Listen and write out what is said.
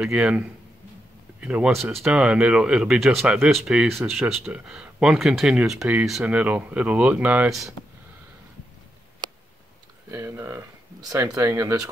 Again, you know, once it's done, it'll be just like this piece. It's just one continuous piece, and it'll look nice. And same thing in this